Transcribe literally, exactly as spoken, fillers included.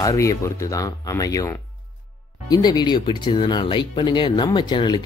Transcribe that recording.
பார்வையை பொறுத்து தான் அமையும். இந்த வீடியோ பிடிச்சிருந்ததுன்னா லைக் பண்ணுங்க. நம்ம சேனலுக்கு.